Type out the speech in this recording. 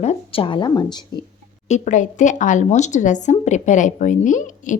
చాలా మంచిది. ఇప్పుడైతే ఆల్మోస్ట్ రసం ప్రిపేర్ అయిపోయింది.